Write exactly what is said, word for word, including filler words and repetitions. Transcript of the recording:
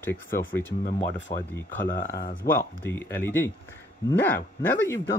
Feel free to modify the color as well, the L E D. Now, now that you've done